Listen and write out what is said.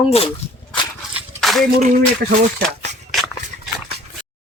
জঙ্গল, এটাই মরুভূমির একটা সমস্যা।